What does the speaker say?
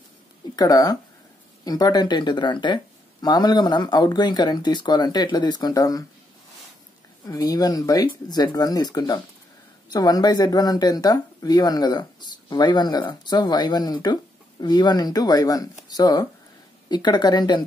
ఇక్కడ ఇంపార్టెంట్ ఏంటిదిరా అంటే మామూలుగా మనం out going current తీసుకోవాలంటే ఎట్లా తీసుకుంటాం? V1 by Z1 తీసుకుంటాం. So 1 by Z1 అంటే ఎంత? V1 కదా, Y1 కదా. So Y1 into V1 into Y1. So ఇక్కడ కరెంట్ ఎంత?